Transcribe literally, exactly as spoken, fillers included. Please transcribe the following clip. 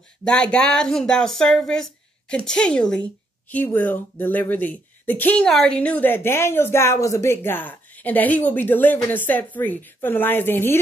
Thy God whom thou servest continually, he will deliver thee. The king already knew that Daniel's God was a big God and that he will be delivered and set free from the lion's den. He